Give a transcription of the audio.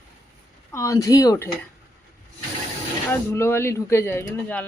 আঁধি ওঠে আর ধুলোবালি ঢুকে যায়, এই জন্য।